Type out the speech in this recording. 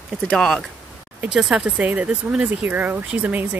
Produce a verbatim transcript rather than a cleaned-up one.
It's a dog. I just have to say that this woman is a hero. She's amazing.